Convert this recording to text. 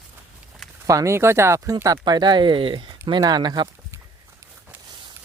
ฝั่งนี้ก็จะเพิ่งตัดไปได้ ไม่นานนะครับ